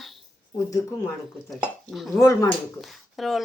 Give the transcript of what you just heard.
ಉದ್ದಕ್ಕೂ ಮಾಡ್ಕೋತಾರೆ, ರೋಲ್ ಮಾಡಬೇಕು. ರೋಲ್.